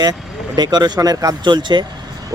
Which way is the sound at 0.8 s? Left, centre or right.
Right.